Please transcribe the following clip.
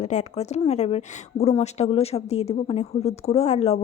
Add করে দিলাম। আর এবার গুঁড়ো মশলাগুলো সব দিয়ে দেবো, মানে হলুদ গুঁড়ো আর লবণ।